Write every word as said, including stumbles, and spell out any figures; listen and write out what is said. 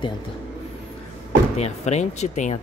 Tem a frente, tem a